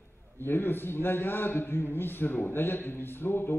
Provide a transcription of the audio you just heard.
Il y a eu aussi Naïade du Misselot. Naïade du Misselot,